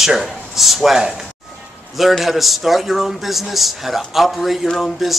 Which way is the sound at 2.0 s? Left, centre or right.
Centre.